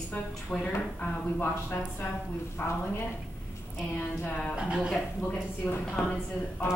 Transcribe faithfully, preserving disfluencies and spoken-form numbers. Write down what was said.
Facebook, Twitter, uh, we watch that stuff, we're following it. And, uh, we'll get, we'll get to see what the comments is- are.